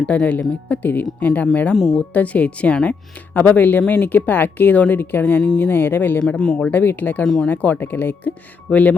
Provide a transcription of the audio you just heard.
കേട്ടോ എന്റെ വല്യമ്മ. ഇപ്പം തിരിയും. എന്റെ അമ്മയുടെ മൂത്ത ചേച്ചിയാണ്. അപ്പോൾ വല്യമ്മ എനിക്ക് പാക്ക് ചെയ്തുകൊണ്ടിരിക്കുകയാണ്. ഞാൻ ഇനി നേരെ വല്യമ്മയുടെ മോളുടെ വീട്ടിലേക്കാണ് പോണേ, കോട്ടയ്ക്കലേക്ക്. വല്യമ്മ.